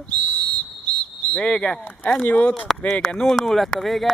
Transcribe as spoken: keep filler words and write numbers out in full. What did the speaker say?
Vége. Ennyi volt, vége. null null lett a vége.